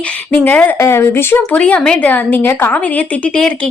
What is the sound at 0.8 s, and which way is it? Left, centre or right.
Speech, left.